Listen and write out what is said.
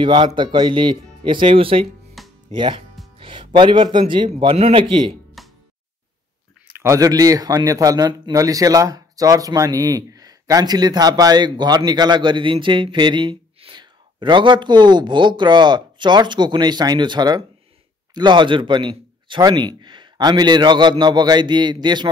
विवाद त कहिले यसै उसै। या परिवर्तनजी भन्नु न के? हजुरले अन्यथा नलिसेला चर्चमा नि कान्छीले थाहा पाए घर निकाला गरिदिन्छे। फेरि रगतको भोक र चर्चको कुनै साइनो छ र? ल हजुर पनि छ नि, हामीले रगत नबगाइदिए देशमा।